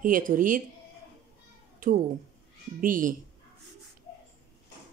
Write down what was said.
هي تريد to be.